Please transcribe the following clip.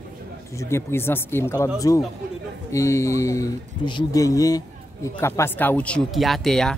Toujou gen prezans e m kapab di w e toujou genyen e krapas kawotchou ki atè a.